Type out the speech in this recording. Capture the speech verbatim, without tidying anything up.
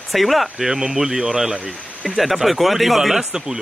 Saya pula. Dia membuli orang lain. Eh, tak apa, korang tengok dibalas sepuluh.